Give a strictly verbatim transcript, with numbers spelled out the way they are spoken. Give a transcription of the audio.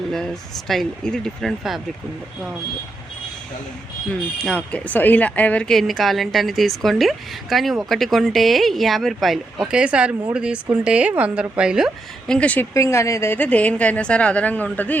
Style. ఇది different fabric ఉంది, బాగుంది. ఓకే, సో ఇలా ఎవరికి ఎన్ని కావాలంటే అన్ని తీసుకోండి. కానీ ఒకటి కొంటే యాభై రూపాయలు, ఒకేసారి మూడు తీసుకుంటే వంద రూపాయలు. ఇంకా షిప్పింగ్ అనేది అయితే దేనికైనా సరే అదనంగా ఉంటుంది.